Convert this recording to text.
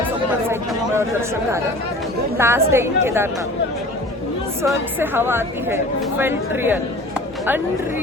सोमवारचं एक नंबर दर्शन झालं. Last day in Kedarnath. स्वर्ग से हवा आती है, फेल्ट रिअल.